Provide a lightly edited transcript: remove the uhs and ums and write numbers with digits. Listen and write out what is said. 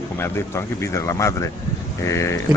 Come ha detto anche Peter, la madre è